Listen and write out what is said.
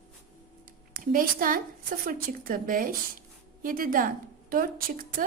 5'ten 0 çıktı 5, 7'den 4 çıktı.